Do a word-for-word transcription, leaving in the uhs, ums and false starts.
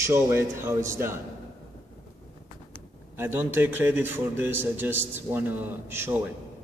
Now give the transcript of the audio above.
Show it how it's done. I don't take credit for this, I just wanna show it.